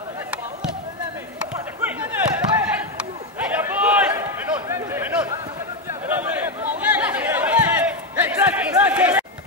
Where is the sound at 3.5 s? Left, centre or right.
Centre.